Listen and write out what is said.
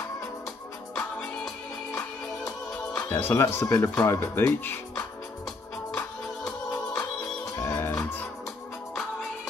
Yeah, so that's a bit of private beach. And